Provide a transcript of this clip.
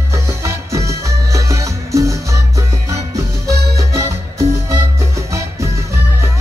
(no speech)